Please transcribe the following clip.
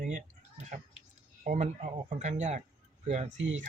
อย่างเงี้ยนะครับ เพราะมันเอาออกค่อนข้างยากเผื่อที่